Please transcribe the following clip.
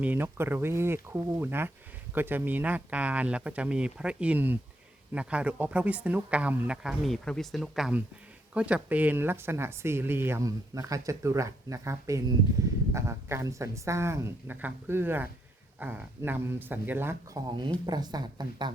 มีนกกระเวกคู่นะ ก็จะมีหน้าการแล้วก็จะมีพระอินทร์นะคะ หรือพระวิษณุกรรมนะคะ มีพระวิษณุกรรม ก็จะเป็นลักษณะสี่เหลี่ยมนะคะจัตุรัสนะคะเป็นการสรรสร้างนะคะเพื่อ นำสัญลักษณ์ของปราสาทต่าง